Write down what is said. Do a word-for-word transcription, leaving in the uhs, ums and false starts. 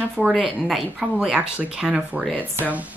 Afford it and that you probably actually can afford it. So.